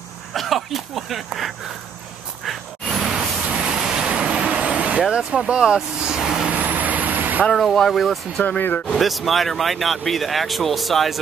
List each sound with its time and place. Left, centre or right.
0.3 s speech: centre
2.4 s a sound: centre
3.4 s vehicle: centre
6.5 s vehicle: right
7.5 s speech: centre
8.5 s speech: left
8.9 s speech: centre